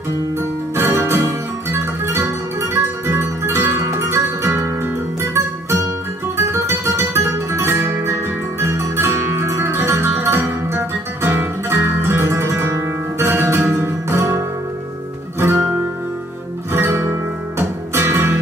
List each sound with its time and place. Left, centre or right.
0.7 s music: right
6.3 s guitar: right
13.3 s music: right
15.4 s guitar: right
16.7 s music: right